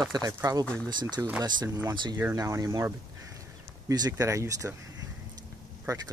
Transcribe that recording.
Stuff that I probably listen to less than once a year now anymore, but music that I used to practically.